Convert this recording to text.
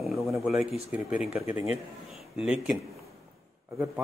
उन लोगों ने बोला है कि इसकी रिपेयरिंग करके देंगे, लेकिन अगर